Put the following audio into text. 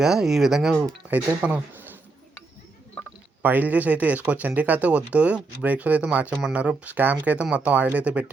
ఈ విధంగా అయితే మనం పైల్ చేసి అయితే వేసుకోవచ్చండి. కాకపోతే వద్దు, బ్రేక్స్ అయితే మార్చమన్నారు. స్కామ్కి అయితే మొత్తం ఆయిల్ అయితే పెట్టి.